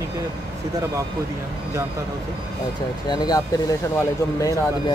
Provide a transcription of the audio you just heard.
के सीधा बाप को दिया, जानता था उसे। अच्छा, यानी कि आपके रिलेशन वाले जो मेन आदमी।